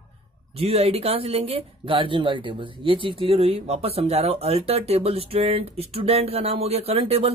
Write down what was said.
GUID कहां से लेंगे? गार्जियन वाले टेबल से। ये चीज क्लियर हुई? वापस समझा रहा हूँ। Alter table student, student का नाम हो गया करंट टेबल।